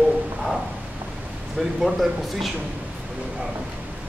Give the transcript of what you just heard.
Up. It's very important position for your arm.